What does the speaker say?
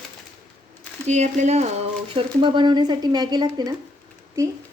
जी आपल्याला शरकुंभा बनवण्यासाठी मॅगी लागते ना, ती.